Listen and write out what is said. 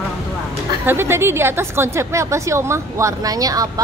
Orang tua. Tapi tadi di atas konsepnya apa sih Oma? Warnanya apa?